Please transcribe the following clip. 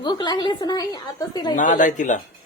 भूक लागलीच नाही आता तिला. नाद आहे तिला.